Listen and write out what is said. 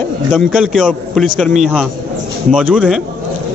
दमकल के और पुलिसकर्मी यहाँ मौजूद हैं।